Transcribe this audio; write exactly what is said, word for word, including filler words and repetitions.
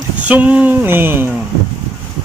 Sum nih.